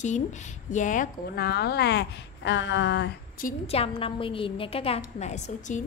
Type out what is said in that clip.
9, giá của nó là 950.000 nha các anh, mã số 9.